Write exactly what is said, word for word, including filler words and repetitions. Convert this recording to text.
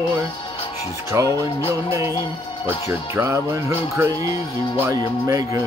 She's calling your name, but you're driving her crazy while you're making.